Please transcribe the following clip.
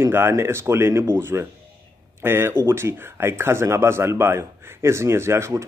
Ingane esikoleni ibuzwe ukuthi ayichaze ngabazali bayo, ezinye ziyasho ukuthi.